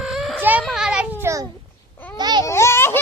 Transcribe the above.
Jai Maharashtra.